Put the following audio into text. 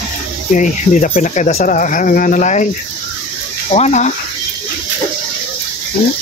Ngay, di da pinakadasar nga nalaing. Awan ah.